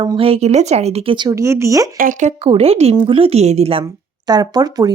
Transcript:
হয়ে গেলে চারিদিকে ছড়িয়ে দিয়ে এক এক করে ডিমগুলো দিয়ে দিলাম। তারপর।